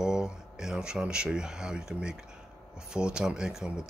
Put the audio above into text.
And I'm trying to show you how you can make a full-time income with